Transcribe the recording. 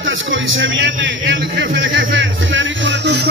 Taxco y se viene el jefe de jefes, Perico de Tuxco.